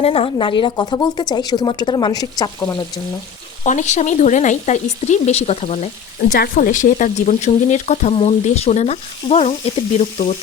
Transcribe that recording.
না নারীরা কথা বলতে চায় শুধুমাত্র তার মানসিক চাপ কমানোর জন্য। অনেক স্বামী ধরে নেয় তার স্ত্রী বেশি কথা বলে, যার ফলে সে তার জীবনসঙ্গিনীর কথা মন দিয়ে শোনে না, বরং এতে বিরক্ত বোধ।